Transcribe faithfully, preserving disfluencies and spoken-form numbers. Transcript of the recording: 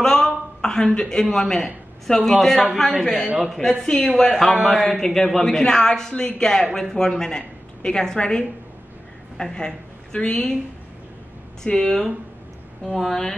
A hundred in one minute. So we did a Oh, so we can hundred. get, okay. Let's see what our, How much we can get one minute. we can actually get with one minute. You guys ready? Okay. Three, two, one.